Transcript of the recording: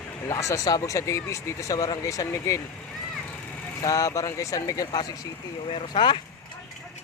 Lakas ng sabog sa Davis dito sa Barangay San Miguel. Sa Barangay San Miguel, Pasig City. Oweros ha?